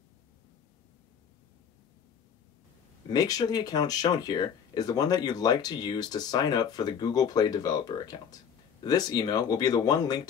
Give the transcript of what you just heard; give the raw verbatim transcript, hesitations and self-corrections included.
Make sure the account shown here is the one that you'd like to use to sign up for the Google Play Developer account. This email will be the one linked